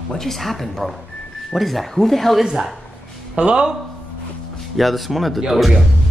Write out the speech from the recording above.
What just happened, bro? What is that? Who the hell is that? Hello? Yeah, there's someone at the door. Yo, yo.